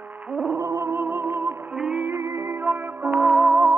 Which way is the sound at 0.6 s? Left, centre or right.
Right.